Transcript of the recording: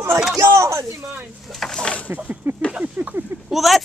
My God! Well, that's.